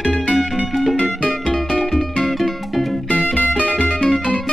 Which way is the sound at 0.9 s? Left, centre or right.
Left.